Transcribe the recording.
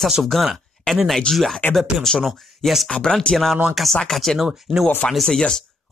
Stars of Ghana ɛne Nigeria ɛbɛpem so no, yes, aberanteɛ no ano ankasa aka kyerɛ no ne wɔfa ne sɛ yes.